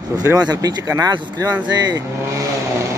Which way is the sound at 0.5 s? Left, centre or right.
Right.